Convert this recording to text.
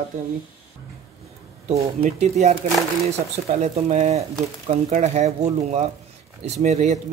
हैं अभी। तो मिट्टी तैयार करने के लिए सबसे पहले तो मैं जो कंकड़ है वो लूँगा। इसमें रेत भी।